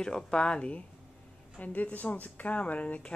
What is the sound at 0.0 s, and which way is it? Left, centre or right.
Speech, centre.